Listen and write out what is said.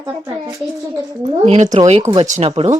నేను త్రోయకు వచ్చినప్పుడు.